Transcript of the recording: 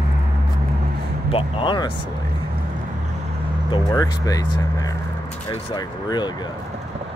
But honestly, the workspace in there is like really good.